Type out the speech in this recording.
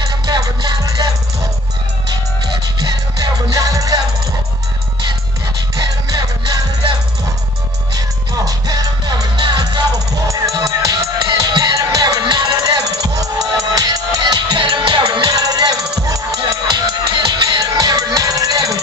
Panamera 911. Panamera 911. Panamera 911. Panamera 9 drive a Porsche. Panamera 911. Panamera 911. Panamera 911.